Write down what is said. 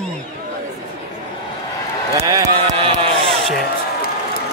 Shit.